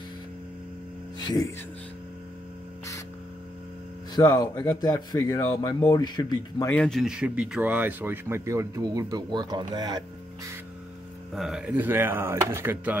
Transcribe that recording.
Jesus. So I got that figured out. My motor should be, my engine should be dry, so I might be able to do a little bit of work on that. This I just got done.